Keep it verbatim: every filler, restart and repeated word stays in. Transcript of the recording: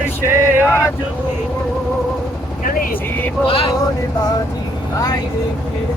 সে আজ জীবন বাজি রেখে।